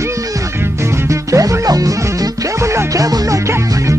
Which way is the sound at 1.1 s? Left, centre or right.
Right.